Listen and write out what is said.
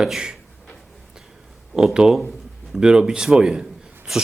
O to, by robić swoje. Co